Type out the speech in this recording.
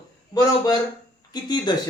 बरोबर किती दशक?